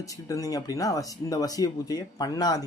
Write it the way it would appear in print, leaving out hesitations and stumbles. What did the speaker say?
வச்சுக்கிட்டு இருந்தீங்க அப்படின்னா இந்த வசிய பூஜையை பண்ணாதீங்க.